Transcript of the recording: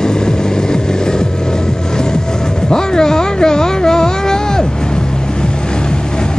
Hange, hange, hange, hange.